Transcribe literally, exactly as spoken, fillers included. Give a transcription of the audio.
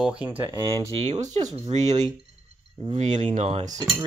Talking to Angie, it was just really, really nice. It